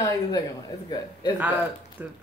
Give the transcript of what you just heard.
I like the second one. It's good. It's good.